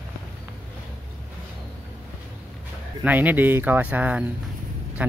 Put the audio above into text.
Nah, ini di kawasan Candi.